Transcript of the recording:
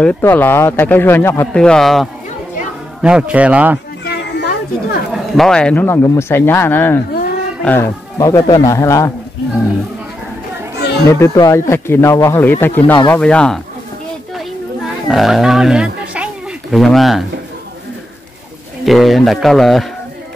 Tôi là tại cái rồi nhóc họ tưa nhóc trẻ là bảo em nó người một xe nhà nữa, bảo cái tôi nào hay là nên tôi ta kỳ nào vào lưỡi ta kỳ nào vào bây giờ bây giờ mà cái là có là.